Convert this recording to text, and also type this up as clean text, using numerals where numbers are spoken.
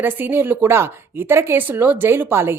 సీనియర్లు కూడా ఇతర కేసుల్లో జైలు పాలయ్యారు.